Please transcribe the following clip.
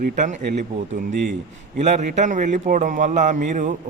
Return వెళ్ళిపోతుంది. ఇలా return వెళ్ళిపోవడం వల్ల మీరు